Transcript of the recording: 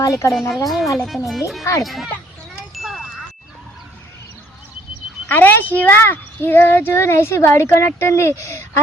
వాళ్ళు ఇక్కడ ఉన్నారు కదా, వాళ్ళతో వెళ్ళి ఆడుకుంటా. అరే శివ, ఈరోజు నైసి పడుకున్నట్టుంది.